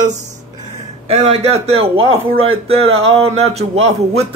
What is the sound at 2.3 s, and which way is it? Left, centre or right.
Speech, right.